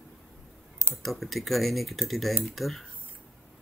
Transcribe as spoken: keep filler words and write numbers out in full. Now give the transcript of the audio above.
Atau ketika ini kita tidak enter.